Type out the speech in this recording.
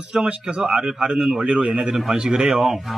수정을 시켜서 알을 바르는 원리로 얘네들은 번식을 해요.